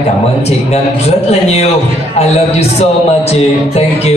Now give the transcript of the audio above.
Cảm ơn chị Ngân rất là nhiều. I love you so much chị. Thank you.